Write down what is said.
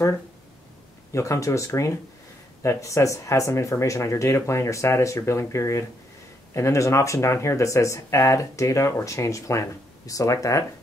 You'll come to a screen that says has some information on your data plan, your status, your billing period, and then there's an option down here that says add data or change plan. You select that.